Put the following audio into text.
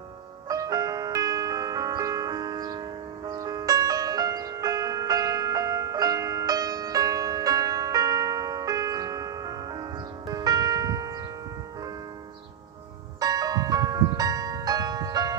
(no speech)